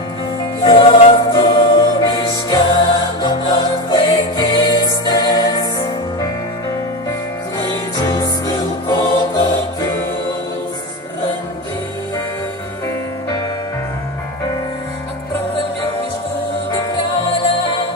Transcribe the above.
Juk tu miške nuo pat vaikystės klaidžius vilkotakius randi. Ak, prakalbėk miškų dukrele.